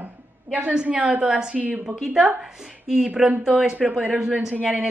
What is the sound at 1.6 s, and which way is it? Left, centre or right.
Speech, right.